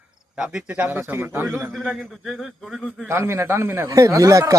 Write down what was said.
চাপ দিচ্ছে, চাপ দিচ্ছে কিন্তু। টানবি না, টানবি না এখন। বিলাক।